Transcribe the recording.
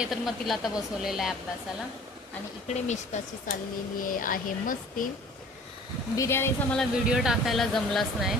तर मग तिला आता बसवलेलं आहे अभ्यासाला. आणि इकडे मिश्काची चाललेली आहे मस्ती. बिर्याणीचा मला व्हिडिओ टाकायला जमलाच नाही.